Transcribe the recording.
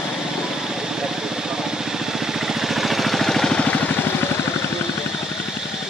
(no speech)